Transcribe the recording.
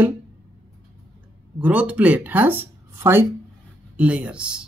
Growth plate has 5 layers.